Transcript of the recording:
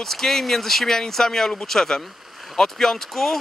Łódzkiej między Siemianicami a Lubuczewem. Od piątku